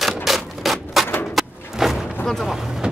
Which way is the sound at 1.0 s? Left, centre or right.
Left.